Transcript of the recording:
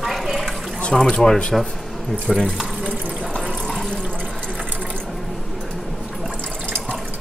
So how much water, Chef, are you putting?